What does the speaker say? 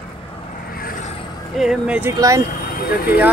ये magic line जो कि यहाँ।